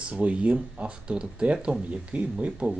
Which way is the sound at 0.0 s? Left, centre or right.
Right.